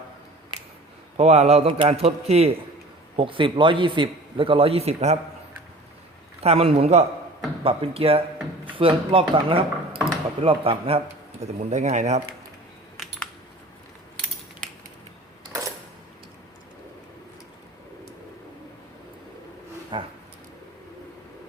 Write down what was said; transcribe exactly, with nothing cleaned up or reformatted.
เพราะว่าเราต้องการทดที่ หกสิบ ร้อยยี่สิบ แล้วก็ ร้อยยี่สิบ นะครับ ถ้ามันหมุนก็ปรับเป็นเกียร์เฟืองรอบต่ำนะครับ ปรับเป็นรอบต่ำนะครับก็จะหมุนได้ง่ายนะครับ อ่ะ